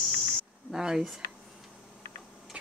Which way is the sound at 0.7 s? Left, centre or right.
Centre.